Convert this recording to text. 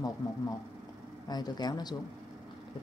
111. Đây, tôi kéo nó xuống.